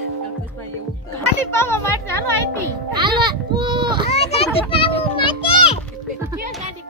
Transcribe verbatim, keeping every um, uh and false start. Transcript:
ગાડી પાવા માટે હાલો આઈતી. હાલો. ગાડી પાવા માટે. ગાડી.